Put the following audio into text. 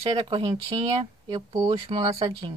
Terceira correntinha, eu puxo uma laçadinha.